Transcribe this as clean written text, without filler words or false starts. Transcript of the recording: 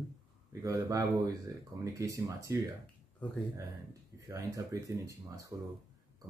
Because the Bible is a communication material. Okay. And if you are interpreting it, you must follow.